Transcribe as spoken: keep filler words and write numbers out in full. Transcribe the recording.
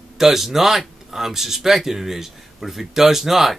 Does not, I'm suspecting it is, but if it does not,